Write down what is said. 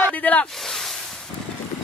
Didilang.